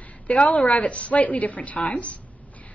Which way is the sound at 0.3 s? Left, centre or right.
Left.